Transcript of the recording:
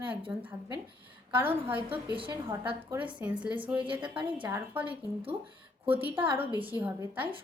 একজন থাকবেন, কারণ হয়তো পেশেন্ট হঠাৎ করে সেন্সলেস হয়ে যেতে পারে, যার ফলে কিন্তু ক্ষতিটা আরও বেশি হবে। তাই।